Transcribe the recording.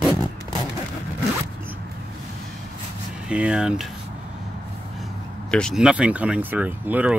And there's nothing coming through. Literally.